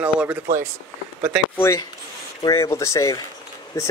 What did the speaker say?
All over the place. But thankfully, we're able to save this.